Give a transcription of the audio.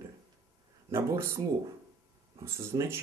Набор слов, но со значением.